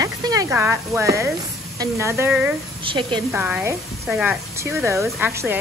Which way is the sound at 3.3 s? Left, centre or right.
Centre.